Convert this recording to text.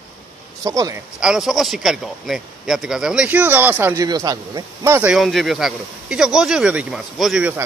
そこね、そこしっかりとね、やってください。ほんで、ヒューガは30秒サークルね。マーサ40秒サークル。一応50秒でいきます。50秒サークル。